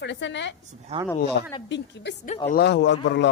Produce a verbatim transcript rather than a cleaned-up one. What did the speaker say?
Fadhiisane. Subxaan Allah. Waxana binki bas. Allahu akbar, Allah.